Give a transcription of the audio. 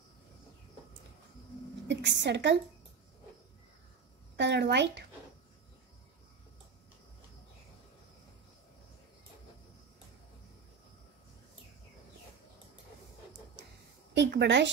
Pick circle, color white. Pick brush.